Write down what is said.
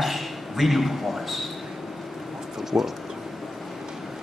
Video performance. Of the world.